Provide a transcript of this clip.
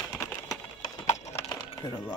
Hit a lot.